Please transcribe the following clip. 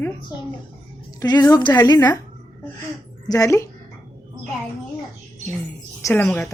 तुझी झोप झाली ना? झाली? चला मग आता.